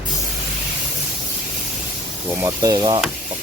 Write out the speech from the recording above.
ตัวมอเตอร์ก็